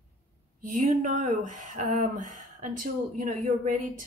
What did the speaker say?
You know, until, you know, you're ready